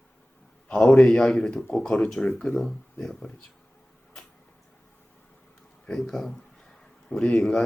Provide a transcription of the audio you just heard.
바울의 이야기를 듣고 거룻줄을 끊어내어버리죠. 그러니까 우리 인간.